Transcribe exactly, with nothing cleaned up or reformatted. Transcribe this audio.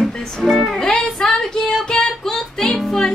Pessoal. Ele sabe que eu quero quanto tempo for.